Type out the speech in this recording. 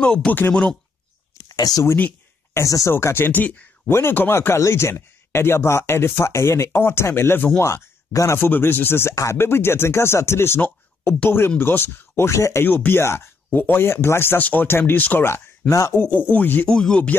Book ne mu no ɛsɛ w'ani ɛsɛ sɛ woka kyerɛ. Nti wei ne nkɔmɔ akra legend ɛde aba ɛde fa ɛyɛ ne all time 11 ho a Ghanafoɔ bebree so sɛ ah, Baby Jet nkasa at least no wobɔwura mu, because wohwɛ ɛyɛ obi a ɔyɛ Black Stars all time lead scorer na woyi obi.